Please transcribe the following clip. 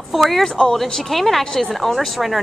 4 years old, and she came in actually as an owner surrender.